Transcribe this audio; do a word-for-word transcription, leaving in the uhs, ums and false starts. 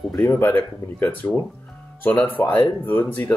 Probleme bei der Kommunikation, sondern vor allem würden sie das